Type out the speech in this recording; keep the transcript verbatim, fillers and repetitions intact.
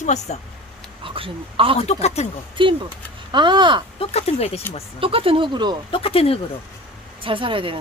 심었어. 아, 그래. 아, 어, 똑같은 거. 트윈보. 아, 똑같은 거에다 심었어. 똑같은 흙으로 똑같은 흙으로. 잘 살아야 되는.